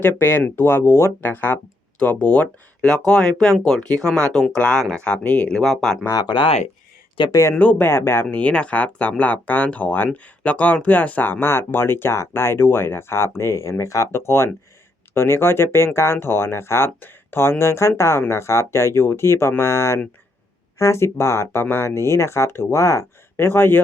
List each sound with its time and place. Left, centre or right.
0.0 s speech: left
1.2 s speech: left; by 6.0 s centre
6.1 s speech: left
7.3 s speech: left
7.5 s speech: left
7.9 s speech: left
8.3 s speech: centre; by 23.5 s left
23.5 s speech: left